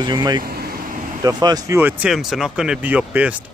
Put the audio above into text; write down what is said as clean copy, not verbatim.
You make, the first few attempts are not going to be your best.